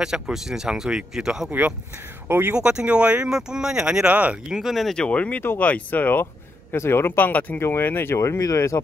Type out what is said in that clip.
살짝 볼 수 있는 장소이기도 하고요. 이곳 같은 경우가 일몰뿐만이 아니라 인근에는 이제 월미도가 있어요. 그래서 여름밤 같은 경우에는 이제 월미도에서